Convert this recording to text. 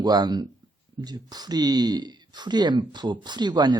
이제 프리앰프, 프리관.